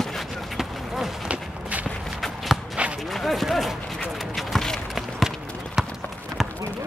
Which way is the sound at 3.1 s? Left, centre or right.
Centre.